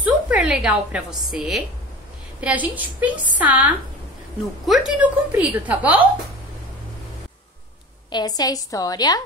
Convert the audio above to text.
Super legal pra você, pra gente pensar no curto e no comprido, tá bom? Essa é a história.